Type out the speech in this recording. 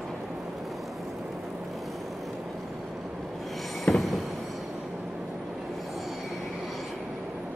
(no speech)